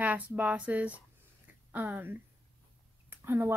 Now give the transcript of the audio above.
Past bosses on a lot.